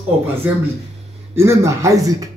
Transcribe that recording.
Of Assembly. Im name na Isaac.